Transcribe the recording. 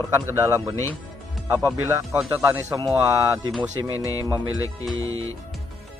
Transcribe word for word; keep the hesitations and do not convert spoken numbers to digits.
Ke dalam benih. Apabila konco tani semua di musim ini memiliki.